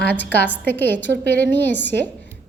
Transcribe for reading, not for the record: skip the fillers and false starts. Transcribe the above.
আজ গাছ থেকে এঁচোড় পেড়ে নিয়ে এসে।